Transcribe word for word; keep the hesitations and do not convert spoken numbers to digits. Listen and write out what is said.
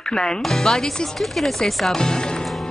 Men. Vadesiz Türk lirası hesabına.